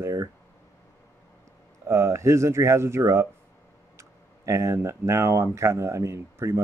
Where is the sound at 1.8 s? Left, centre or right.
Right.